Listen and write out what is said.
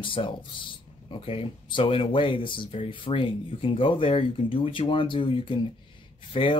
Themselves. Okay, so in a way, this is very freeing. You can go there, you can do what you want to do, you can fail.